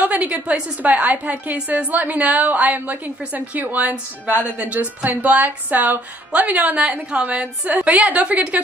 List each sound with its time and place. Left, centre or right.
0.0 s a woman's voice: right